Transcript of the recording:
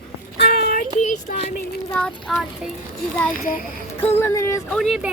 Arkadaşlar, benim artık güzelce kullanırız. Onu.